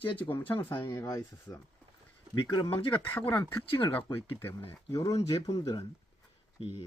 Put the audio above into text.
재즈 고무창을 사용해가 있어서 미끄럼 방지가 탁월한 특징을 갖고 있기 때문에 이런 제품들은 이